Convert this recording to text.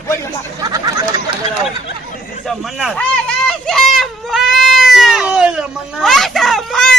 This is a Mannar. Mannar.